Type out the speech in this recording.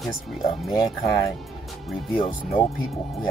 History of mankind reveals no people who